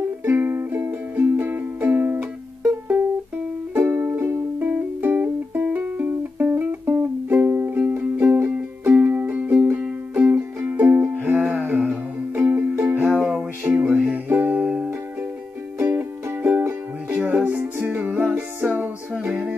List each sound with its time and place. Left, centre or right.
0.2 s music: right
3.8 s music: right
4.6 s music: right
6.5 s music: right
15.8 s music: right
17.1 s music: right